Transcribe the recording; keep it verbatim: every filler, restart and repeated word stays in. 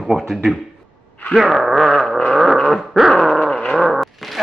What to do.